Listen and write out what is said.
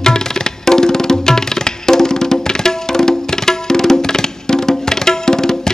(no speech)